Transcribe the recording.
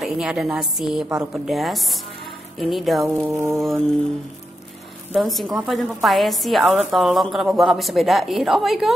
Ini ada nasi paru pedas. Ini daun singkong apa daun pepaya sih? Ya Allah tolong, kenapa gua nggak bisa bedain? Oh my god.